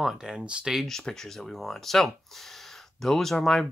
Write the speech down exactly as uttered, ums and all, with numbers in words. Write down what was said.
And staged pictures that we want. So those are my